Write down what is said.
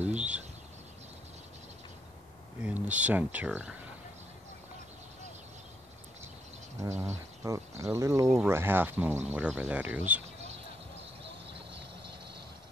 In the center. About a little over a half moon, whatever that is.